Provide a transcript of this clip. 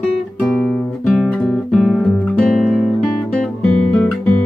(no speech)